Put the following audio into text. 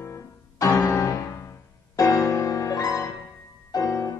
(no speech)